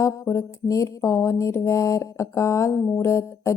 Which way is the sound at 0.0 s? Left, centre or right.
Left.